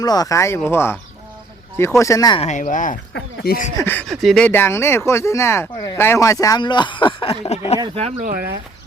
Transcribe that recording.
ล้อขายอยู่บ่พ่อ สิโฆษณาให้บ่ สิได้ดังเด้โฆษณาขายหัวสามล้อ จักรยานสามล้อนะ